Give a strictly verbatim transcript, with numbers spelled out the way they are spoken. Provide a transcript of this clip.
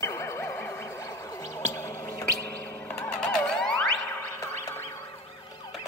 (no speech)